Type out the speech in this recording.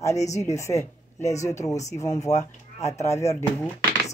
Allez-y le faire. Les autres aussi vont voir à travers de vous.